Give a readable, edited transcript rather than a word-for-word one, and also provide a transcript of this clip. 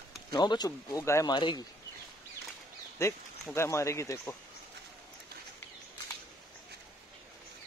No बच्चों, वो गाय मारेगी, देख वो गाय मारेगी देखो।